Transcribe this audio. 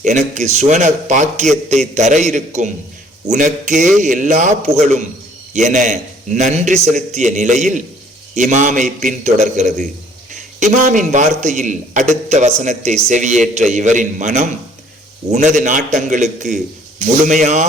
எனக்கு சுவன பாக்கியத்தை தர இருக்கும், உனக்கே எல்லா புகழும் என நன்றி செலுத்திய நிலையில் இமாமை பின்தொடர்கிறது. இமாமின் வார்த்தையில் அடுத்த வசனத்தை செவியேற்ற இவரின் மனம் உனது நாட்டங்களுக்கு முழுமையாக.